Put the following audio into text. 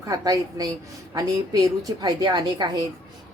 खाता येत नाही आणि पेरूचे फायदे अनेक आहेत.